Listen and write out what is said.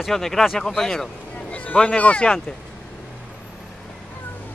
Gracias, compañero. Buen negociante.